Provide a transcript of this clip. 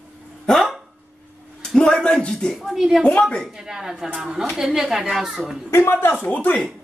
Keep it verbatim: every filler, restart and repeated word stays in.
Han? Non, Ibrahim jite. O ma bɛn. N'o tɛ ne ka da sɔli. I ma da sɔrɔ o to yen.